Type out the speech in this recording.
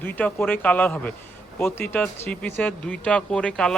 দুইটা করে কালার হবে, প্রতিটা থ্রি পিসের দুইটা করে কালার।